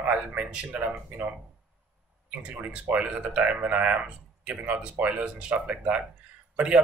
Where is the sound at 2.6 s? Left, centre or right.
Right.